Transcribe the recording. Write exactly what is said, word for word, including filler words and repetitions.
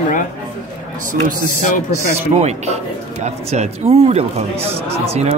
Slosis So professional. Spoink. Got the ooh, double colors. Cincino.